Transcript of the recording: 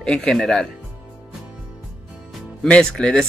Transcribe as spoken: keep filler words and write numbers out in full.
en general. Mezcle.